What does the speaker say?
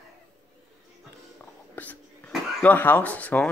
Your house is haunted.